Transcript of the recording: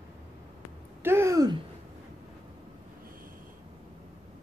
Dude!